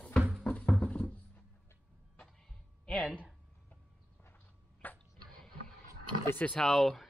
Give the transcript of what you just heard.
And this is how